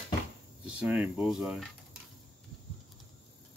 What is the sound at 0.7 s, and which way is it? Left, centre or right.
Speech, centre.